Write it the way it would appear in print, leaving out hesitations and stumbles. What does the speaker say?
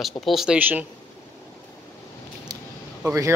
Adjustable pull station. Over here